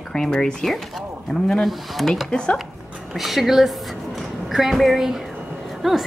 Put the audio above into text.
Cranberries here, and I'm gonna make this up. My sugarless cranberry, I don't